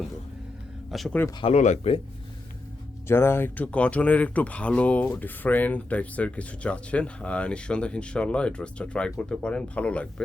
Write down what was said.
আশা করি ভালো লাগবে। যারা একটু কটনের একটু ভালো ডিফারেন্ট টাইপসের কিছু চাচ্ছেন, নিঃসন্দেহে ইনশাআল্লাহ এই ড্রেসটা ট্রাই করতে পারেন, ভালো লাগবে।